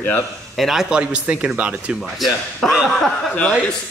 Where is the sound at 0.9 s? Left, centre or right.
Centre.